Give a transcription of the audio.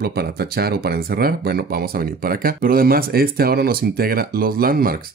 Para tachar o para encerrar, bueno, vamos a venir para acá. Pero además este ahora nos integra los landmarks.